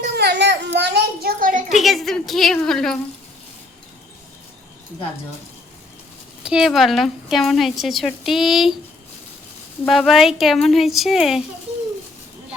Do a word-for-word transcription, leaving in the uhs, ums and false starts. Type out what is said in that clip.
মনে মনে করে। ঠিক আছে, তুমি খেয়ে বলো। গাজর। খেয়ে বলো কেমন হয়েছে। ছোটি বাবাই, কেমন হয়েছে?